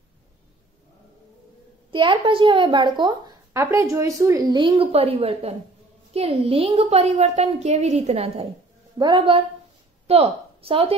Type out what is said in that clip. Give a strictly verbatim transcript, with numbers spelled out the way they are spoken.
ત્યાર પછી હવે બાળકો, આપણે જોઈશું લિંગ પરિવર્તન, કે લિંગ પરિવર્તન કેવી રીતના થાય, બરાબર? તો સૌથી